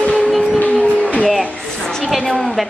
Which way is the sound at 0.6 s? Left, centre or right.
Left.